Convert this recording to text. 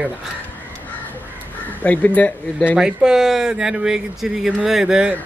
പൈപ്പിന്റെ പൈപ്പ് ഞാൻ ഉപയോഗിച്ചിരിക്കുന്നത് ഇത്.